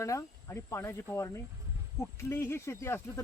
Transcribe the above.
आणि पाण्याची फवारणी कुठलीही शेती असली तर.